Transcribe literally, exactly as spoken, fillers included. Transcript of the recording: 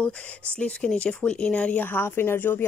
Sleeves के नीचे full inner या हाफ इनर जो भी।